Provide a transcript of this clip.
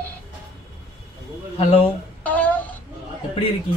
Hello, எப்படி இருக்கீங்க?